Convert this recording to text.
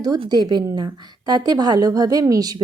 দুধ দেবেন না, তাতে ভালোভাবে মিশবে।